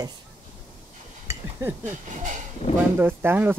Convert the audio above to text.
Cuando están los